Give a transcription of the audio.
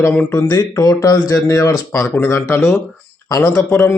ఉంటుంది. Total journey hours 11 గంటలు. అనంతపురం.